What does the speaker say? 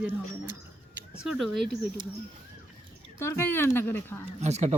হবে না, ছোট এইটুকু এইটুকু হবে। তরকারি রান্না করে খাওয়া হবে। আজকে।